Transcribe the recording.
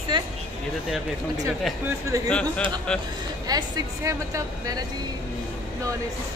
ये तो तेरा प्लेटफॉर्म टिकट है। S6 है, मतलब नैना जी नॉन AC।